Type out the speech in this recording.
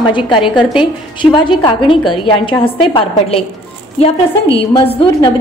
सामाजिक कार्यकर्ते शिवाजी कागणीकर यांच्या हस्ते पार पडले. या प्रसंगी मजदूर.